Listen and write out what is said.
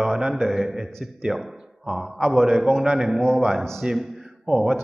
咱就会执著，吼，啊无就讲咱的我慢心，哦，我。